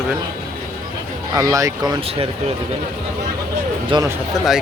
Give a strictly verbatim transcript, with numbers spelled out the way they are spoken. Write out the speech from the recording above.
আর like comment share করে দিবেন। জনস্বার্থে লাইক।